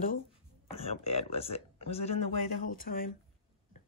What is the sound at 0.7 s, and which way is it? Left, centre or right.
Speech, centre.